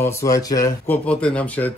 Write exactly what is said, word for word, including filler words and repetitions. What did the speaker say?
Słuchajcie, kłopoty nam się